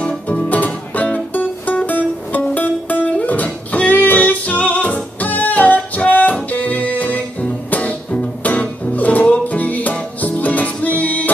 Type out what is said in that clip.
Please just act your age. Oh, please, please, please.